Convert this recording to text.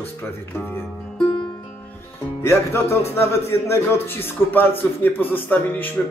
Usprawiedliwienie. Jak dotąd nawet jednego odcisku palców nie pozostawiliśmy.